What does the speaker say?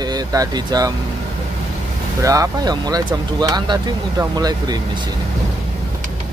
Tadi jam berapa ya? Mulai jam 2-an tadi udah mulai gerimis ini.